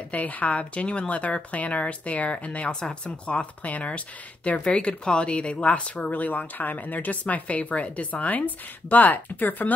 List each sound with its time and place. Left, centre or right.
0.1 s speech: left